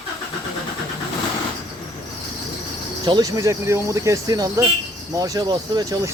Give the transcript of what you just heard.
Çalışmayacak mı diye umudu kestiğin anda marşa bastı ve çalıştı.